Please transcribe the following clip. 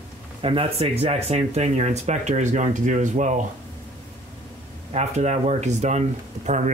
And that's the exact same thing your inspector is going to do as well. After that work is done, the permit